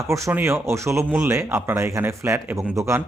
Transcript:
আকর্ষণীয় ও সুলভ মূল্যে আপনারা এখানে ফ্ল্যাট এবং দোকান।